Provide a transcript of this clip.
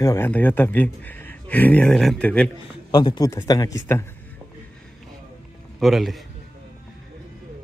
Ahogando yo también. Venía delante de él. ¿Dónde puta están? Aquí están. Órale.